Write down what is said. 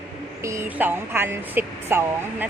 ปี 2012 นะ